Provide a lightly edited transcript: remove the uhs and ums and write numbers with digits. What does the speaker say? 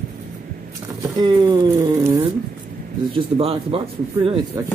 And this is just the box. The box was pretty nice, actually.